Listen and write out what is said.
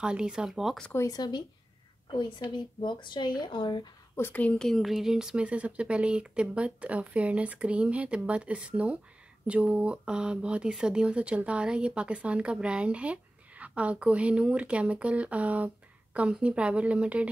खाली सा बॉक्स, कोई सा भी बॉक्स चाहिए। और उस क्रीम के इंग्रेडिएंट्स में से सबसे पहले एक तिब्बत फेयरनेस क्रीम है, तिब्बत स्नो, जो बहुत ही सदियों से चलता आ रहा है। ये पाकिस्तान का ब्रांड है, Kohinoor chemical company private limited.